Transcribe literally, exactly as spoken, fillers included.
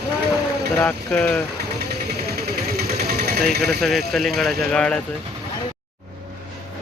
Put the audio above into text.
तर अख्खं तर इकडे सगळे कलिंगडाच्या गाड्यात आहे.